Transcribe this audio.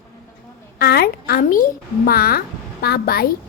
আর আমি, মা, বাবাই।